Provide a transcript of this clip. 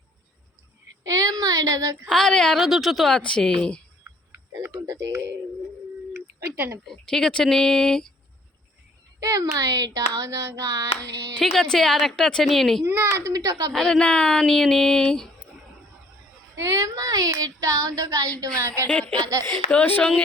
এ মা, এটা তো আরে আরো দুটো তো আছে। তাহলে কোনটাতে? ওইটা নেবো। ঠিক আছে, নে। এ মা, এটাও তো গানে। ঠিক আছে, আর একটা আছে, নিয়ে নে। না, তুমি ঠকাবে। আরে না, নিয়ে নে। এ মা, এটাও তো কাল তোমাকে ঠকালে। তোর সঙ্গে।